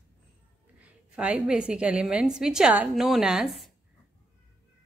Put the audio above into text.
Five basic elements which are known as